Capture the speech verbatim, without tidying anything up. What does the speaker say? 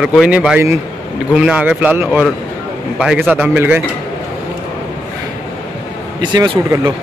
और कोई नहीं, भाई घूमने आ गए फ़िलहाल और भाई के साथ हम मिल गए। इसी में शूट कर लो।